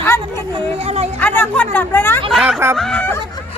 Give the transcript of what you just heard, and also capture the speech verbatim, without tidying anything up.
อนาคตดับเลยนะ ครับครับ